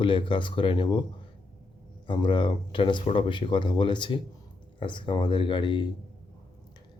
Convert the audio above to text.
খুলে কাজ করে নেব। আমরা ট্রান্সপোর্ট অফিসে কথা বলেছি। আজকে আমাদের গাড়ি।